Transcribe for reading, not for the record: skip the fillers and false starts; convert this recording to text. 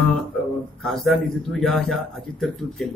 खासदार निधीतून ह्या हाजी तरतूद केल्ली.